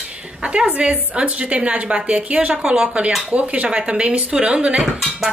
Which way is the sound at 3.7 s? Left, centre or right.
Right.